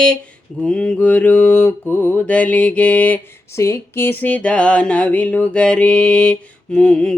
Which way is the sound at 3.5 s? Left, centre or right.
Left.